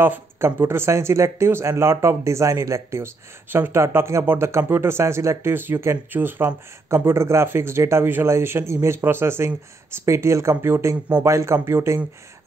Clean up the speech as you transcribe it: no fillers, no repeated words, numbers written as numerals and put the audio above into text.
Of computer science electives and lot of design electives. So I'm talking about the computer science electives. You can choose from computer graphics, data visualization, image processing, spatial computing, mobile computing,